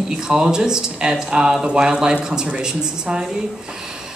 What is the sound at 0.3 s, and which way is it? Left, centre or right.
Speech, centre.